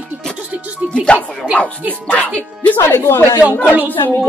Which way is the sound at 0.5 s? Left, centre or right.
Right.